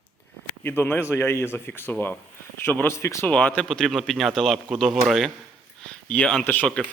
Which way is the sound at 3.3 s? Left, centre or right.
Left.